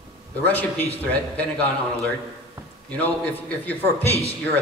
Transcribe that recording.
The Russian peace threat, Pentagon on alert. You know, if you're for peace, you're a